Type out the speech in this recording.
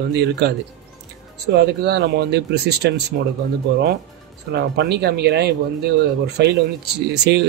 வந்து இருக்காது. ஸோ அதுக்கு தான் நம்ம வந்து ப்ரிசிஸ்டன்ஸ் மோடுக்கு வந்து போகிறோம். ஸோ நான் பண்ணி காமிக்கிறேன். இப்போ வந்து ஒரு ஃபைல் வந்து சேவ்.